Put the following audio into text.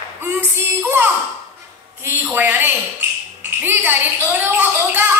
毋是我，奇怪啊呢！你大人学了我学甲。